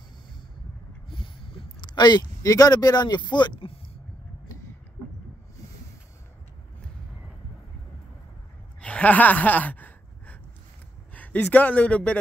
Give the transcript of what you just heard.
Hey, you got a bit on your foot. He's got a little bit of